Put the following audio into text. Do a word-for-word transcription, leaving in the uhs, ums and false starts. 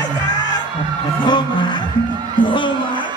Omar, Omar.